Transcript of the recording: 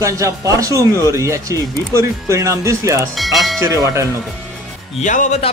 पार्श्वभूमीवर याचे विपरीत परिणाम दिसल्यास आश्चर्य वाटायला नको. याबाबत.